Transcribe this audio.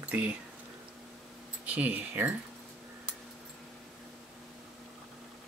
The key here.